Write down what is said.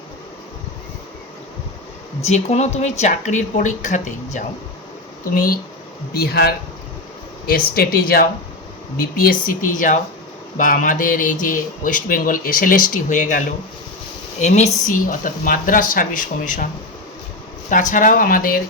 যে কোনো তুমি চাকরির পরীক্ষাতেই যাও, তুমি বিহার এস্টেটে যাও, বিপিএসসিতেই যাও, বা আমাদের এই যে ওয়েস্ট বেঙ্গল এসএলএসটি হয়ে গেল, এমএসসি অর্থাৎ মাদ্রাজ সার্ভিস কমিশন, তাছাড়াও আমাদের।